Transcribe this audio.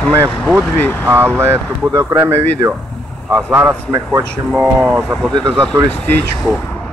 Ми в Будві, але то буде окреме відео. А зараз ми хочемо заплатити за туристичку.